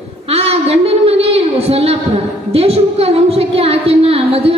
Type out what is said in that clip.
ಆ ಗಂಡನ ಮನೆ ಸೊಲ್ಲಾಪುರ. ದೇಶಮುಖ ವಂಶಕ್ಕೆ ಆಕೆಯನ್ನ ಮದುವೆ.